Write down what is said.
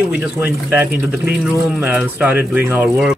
We just went back into the clean room and started doing our work.